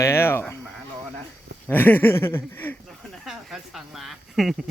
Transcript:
แล้ว สั่งหมารอนะ รอนะ มาสั่งหมา